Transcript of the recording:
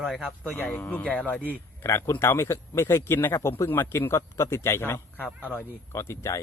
ร่อยครับ ตัวใหญ่ลูกใหญ่อร่อยดี ขนาดคุณเต๋าไม่เคยกินนะครับ ผมเพิ่งมากินก็ติดใจใช่ไหม ครับ อร่อยดี ก็ติดใจ